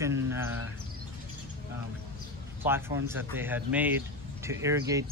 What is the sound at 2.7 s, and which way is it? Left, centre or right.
Speech, centre.